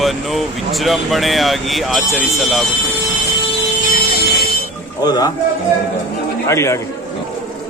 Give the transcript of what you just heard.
ವಿಜೃಂಭಣೆಯಾಗಿ ಆಚರಿಸಲಾಗುತ್ತಿದೆ. ಹೌದಾ? ಆಗ್ಲಿ ಆಗ್ಲಿ.